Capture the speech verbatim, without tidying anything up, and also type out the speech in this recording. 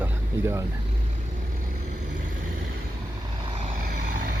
Idealny.